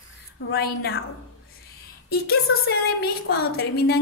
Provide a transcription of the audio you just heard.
Right now. ¿Y qué sucede, Miss, cuando terminan